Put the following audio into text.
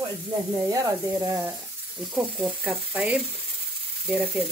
وعندنا هنايا راه دايرة الكوكوط كطيب، دايرة فيها.